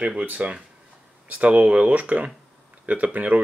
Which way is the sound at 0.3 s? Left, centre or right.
Right.